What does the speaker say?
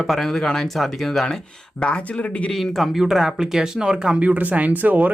പറയുന്നത് കാണാൻ സാധിക്കുന്നതാണ്. Bachelor degree in computer application or computer science or